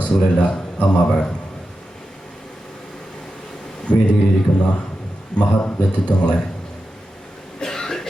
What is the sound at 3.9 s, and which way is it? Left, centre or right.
Speech, left.